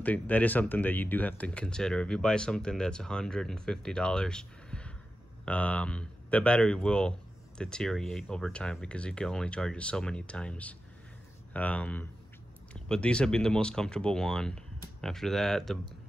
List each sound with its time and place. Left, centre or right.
0.0 s speech: centre